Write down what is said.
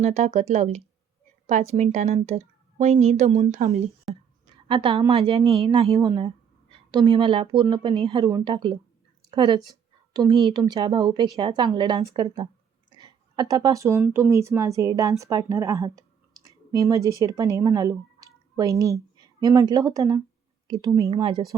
ताकद लावली. 5 मिनिटांनंतर वहिनी दमून थांबली. आता माझ्याने नाही होणार. तुम्ही मला पूर्णपणे हरवून टाकलं. खरंच, तुम्ही तुमच्या भाऊपेक्षा चांगलं डान्स करता. आतापासून तुम्हीच माझे डान्स पार्टनर आहात. मी मजेशीरपणे म्हणालो. वहिनी, मी म्हटलं होतं ना की तुम्ही माझ्यासमोर.